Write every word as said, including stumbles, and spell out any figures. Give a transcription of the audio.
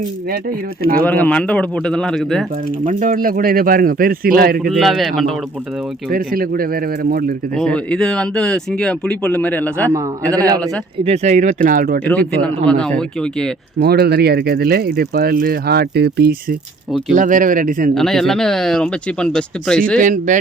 Rate இருபத்தி நாலு. இங்க பாருங்க, மண்டவோட போட்டதெல்லாம் இருக்குது. பாருங்க, மண்டோடில் கூட இதை பாருங்க, பெருசுலாம் இருக்குது. ஃபுல்லாவே மண்டவோட போட்டது. Okay okay. பெருசுல கூட வேற வேற மாடல் இருக்குது. ஓ, இது வந்து சிங்க புலிப்பல்லு மாதிரி இல்லை சார்? ஆமா. இதெல்லாம் எவ்வளோ சார்? இது சார் இருபத்தி நாலு ரூபா. இருபத்தி நாலு ரூபா தான். Okay okay. Model நிறைய இருக்குது அதில். இது pearl, heart, piece okay எல்லாம் வேற வேற டிசைன். ஆனால் எல்லாமே ரொம்ப cheap and best price. And.